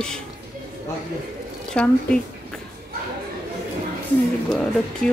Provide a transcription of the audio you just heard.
Cantik. Ini juga ada.